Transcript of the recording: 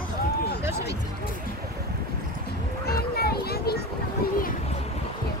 Тоже видела? Я видела.